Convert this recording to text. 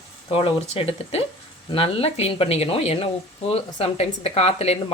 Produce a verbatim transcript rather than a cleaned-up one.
தோலை உரித்து எடுத்துட்டு நல்லா க்ளீன் பண்ணிக்கணும். ஏன்னா உப்பு சம்டைம்ஸ் இந்த காற்றுலேருந்து.